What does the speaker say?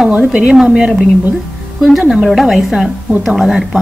அவங்க வந்து பெரிய மாமியார் அப்படிங்கும்போது கொஞ்சம் நம்மளோட வயசாக மூத்தவங்களாக தான் இருப்பாங்க.